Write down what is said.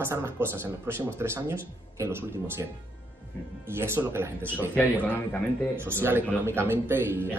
Pasar más cosas en los próximos 3 años que en los últimos 100. Y eso es lo que la gente se Social y económicamente. Social, económicamente y